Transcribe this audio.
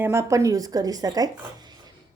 એમાં પણ યુઝ કરી શકાય.